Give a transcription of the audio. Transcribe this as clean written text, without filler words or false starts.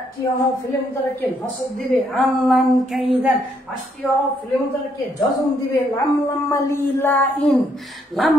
চারটি হরফ ফিলে মুদারিকে নসব দিবে আনলান কাইদান, পাঁচটি হরফ ফিলে মুদারিকে জজম দিবে লাম লাম্মা লি লা ইন, লাম।